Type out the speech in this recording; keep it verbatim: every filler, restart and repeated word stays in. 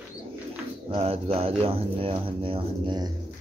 بعد بعد يا هن يا هن يا هن.